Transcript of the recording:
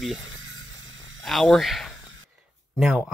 Hour. Now,